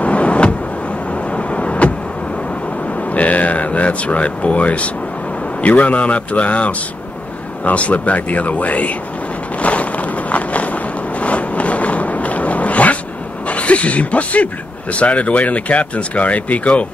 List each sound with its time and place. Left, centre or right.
0.0 s vehicle: left
3.2 s speech: left
9.6 s a sound: left
13.5 s speech: left